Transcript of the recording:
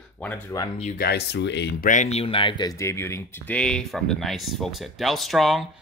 Wanted to run you guys through a brand new knife that's debuting today from the nice folks at Dalstrong.